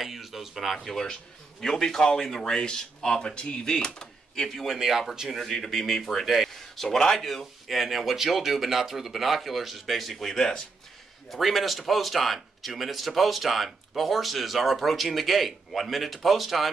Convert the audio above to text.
I use those binoculars. You'll be calling the race off a TV if you win the opportunity to be me for a day. So what I do, and what you'll do, but not through the binoculars, is basically this. 3 minutes to post time, 2 minutes to post time. The horses are approaching the gate. 1 minute to post time.